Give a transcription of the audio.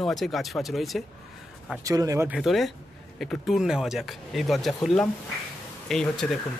আছে, গাছ ফাছ রয়েছে। আর চলুন এবার ভেতরে একটু ট্যুর নেওয়া যাক। এই দরজা খুললাম, এই হচ্ছে দেখুন।